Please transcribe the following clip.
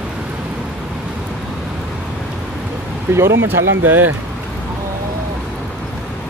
그 여름은 잘 난대.